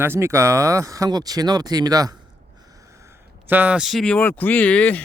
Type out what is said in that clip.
안녕하십니까. 한국치농업TV입니다. 자, 12월 9일.